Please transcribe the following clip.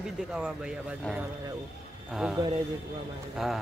भी देखा हुआ भैया, बाद में हमारा वो घर है, देखो हमारा।